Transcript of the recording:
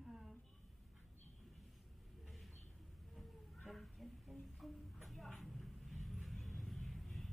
चल चल चल चल।